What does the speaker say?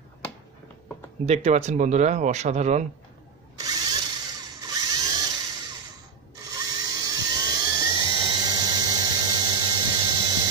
দেখতে পাচ্ছেন বন্ধুরা, অসাধারণ।